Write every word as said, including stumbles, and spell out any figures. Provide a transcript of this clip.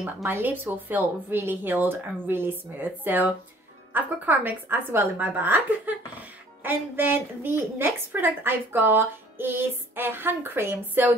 My lips will feel really healed and really smooth. So I've got Carmex as well in my bag. And then the next product I've got is a hand cream. So